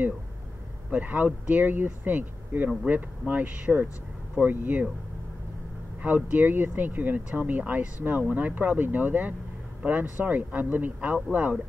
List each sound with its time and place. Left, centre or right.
0.8 s speech: right
6.0 s speech: right